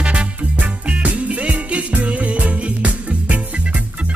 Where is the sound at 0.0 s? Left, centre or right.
Right.